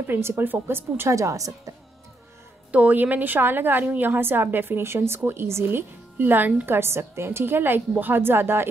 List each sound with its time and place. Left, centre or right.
0.0 s a woman's voice: right
1.1 s a woman's voice: right
2.7 s a woman's voice: right